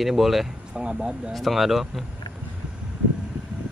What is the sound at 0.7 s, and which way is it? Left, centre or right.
Speech, right.